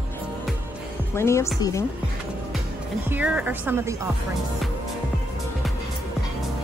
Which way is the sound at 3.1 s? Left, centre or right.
Centre.